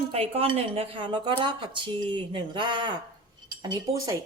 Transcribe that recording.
ไปก้อนหนึ่งนะคะ แล้วก็รากผักชี1ราก อันนี้ปู้ใส่